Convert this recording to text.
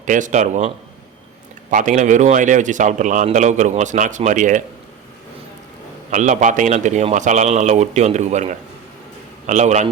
டேஸ்ட்டாக இருக்கும். பார்த்தீங்கன்னா வெறும் வாயிலே வச்சு சாப்பிட்றலாம், அந்தளவுக்கு இருக்கும். ஸ்நாக்ஸ் மாதிரியே. நல்லா பார்த்தீங்கன்னா தெரியும், மசாலாலாம் நல்லா ஒட்டி வந்திருக்கு பாருங்கள். நல்லா ஒரு 5.